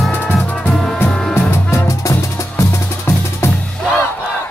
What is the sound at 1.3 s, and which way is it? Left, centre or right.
Music, left.